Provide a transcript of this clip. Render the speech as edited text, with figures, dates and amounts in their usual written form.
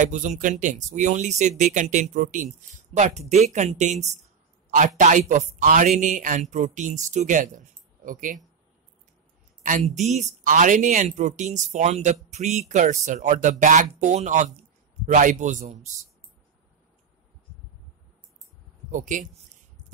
Ribosome contains. We only say they contain protein, but they contains a type of RNA and proteins together. Okay, and these RNA and proteins form the precursor or the backbone of ribosomes. Okay.